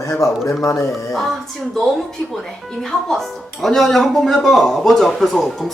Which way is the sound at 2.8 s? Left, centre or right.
Centre.